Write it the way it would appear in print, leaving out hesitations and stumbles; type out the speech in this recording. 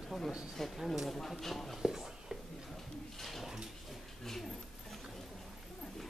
Almost this whole time we never picked up on this.